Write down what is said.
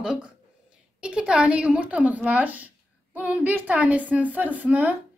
Aldık. 2 tane yumurtamız var. Bunun bir tanesinin sarısını